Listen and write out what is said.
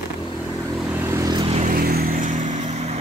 (no speech)